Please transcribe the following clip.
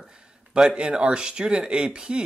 But in our student AP,